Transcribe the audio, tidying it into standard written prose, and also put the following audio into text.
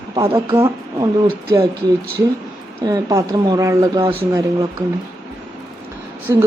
അപ്പോൾ അതൊക്കെ ഒന്ന് വൃത്തിയാക്കി വെച്ച് പാത്രം മോറാനുള്ള ഗ്ലാസും കാര്യങ്ങളൊക്കെ ഉണ്ട്. സിങ്ക്.